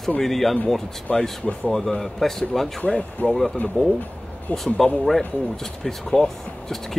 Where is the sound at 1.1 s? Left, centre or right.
Left.